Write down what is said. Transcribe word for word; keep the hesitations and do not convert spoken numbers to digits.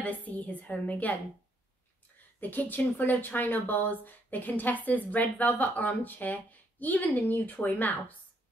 See his home again. The kitchen full of china bowls, the Contessa's red velvet armchair, even the new toy mouse.